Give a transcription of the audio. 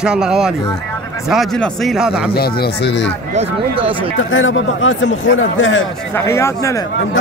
شاء الله غوالي. زاجل أصيل هذا عمي. زاجل أصيل. التقينا بابا قاسم أخونا الذهب، تحياتنا له.